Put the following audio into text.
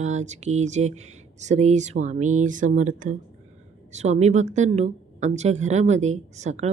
महाराज की जय. श्री स्वामी समर्थ. स्वामी भक्तांनो, आमच्या घरामध्ये सकाळ.